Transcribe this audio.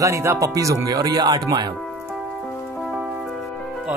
नहीं था पपीज होंगे, और ये आठवां है अब। और।